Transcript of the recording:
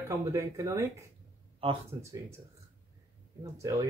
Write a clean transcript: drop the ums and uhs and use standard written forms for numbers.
Kan bedenken dan ik? 28. En dan tel je.